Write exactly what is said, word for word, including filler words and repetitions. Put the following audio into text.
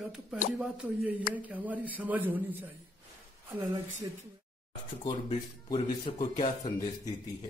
तो पहली बात तो यही है कि हमारी समझ होनी चाहिए अलग अलग क्षेत्र में। राष्ट्र को और पूरे विश्व को क्या संदेश देती है?